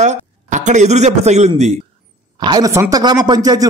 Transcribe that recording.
అక్కడ ఎదురుదెబ్బ తగిలింది. ఆయన సొంత గ్రామ పంచాయతీ.